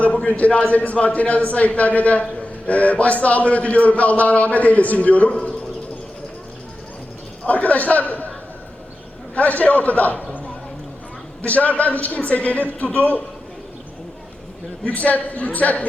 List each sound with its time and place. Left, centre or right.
0.3 s a man's voice: left
5.3 s a man's voice: left
7.4 s a man's voice: left
9.3 s a man's voice: left
11.4 s a man's voice: left
14.8 s a man's voice: left